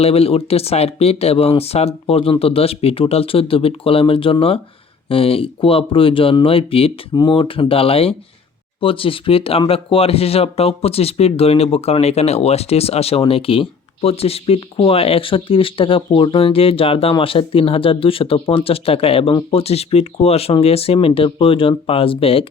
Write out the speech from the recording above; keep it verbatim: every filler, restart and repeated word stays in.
Level উঠতে চার fit এবং ছাদ পর্যন্ত দশ ফিট, টোটাল চোদ্দ ফিট কলামের জন্য কুয়া প্রয়োজন নয় ফিট, মোট ডালাই পঁচিশ ফিট। আমরা কুয়ার হিসাবটাও পঁচিশ ফিট ধরে নেব, কারণ এখানে ওয়েস্টেজ আসে অনেকই। পঁচিশ ফিট কুয়া একশো তিরিশ টাকা ফুট অনুযায়ী, যার দাম আসে তিন হাজার দুইশত পঞ্চাশ টাকা এবং পঁচিশ ফিট কুয়ার সঙ্গে সিমেন্টের প্রয়োজন পাঁচ ব্যাগ।